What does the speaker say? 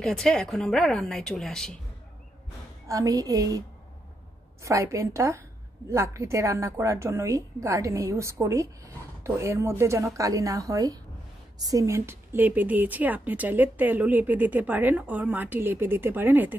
ঠিক আছে, এখন আমরা রান্নায় চলে আসি। আমি এই ফ্রাই প্যানটা লাকড়িতে রান্না করার জন্যই গার্ডেনে ইউজ করি, তো এর মধ্যে যেন কালি না হয় সিমেন্ট লেপে দিয়েছি। আপনি চাইলে তেলও লেপে দিতে পারেন ওর মাটি লেপে দিতে পারেন, এতে।